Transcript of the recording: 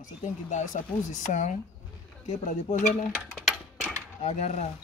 Você tem que dar essa posição, que é para depois ela agarrar.